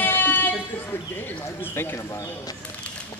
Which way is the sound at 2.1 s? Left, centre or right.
Left.